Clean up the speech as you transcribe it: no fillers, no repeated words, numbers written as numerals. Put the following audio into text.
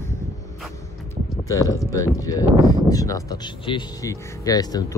Teraz będzie 13:30. Ja jestem tu.